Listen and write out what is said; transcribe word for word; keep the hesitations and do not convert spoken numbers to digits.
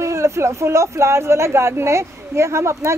Full of flowers वाला garden है। ये हम अपना।